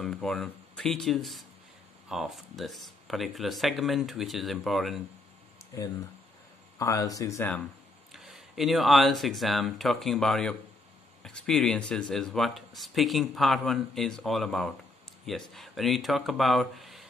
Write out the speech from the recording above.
Important features of this particular segment, which is important in IELTS exam. In your IELTS exam, talking about your experiences is what speaking part 1 is all about. Yes, when we talk about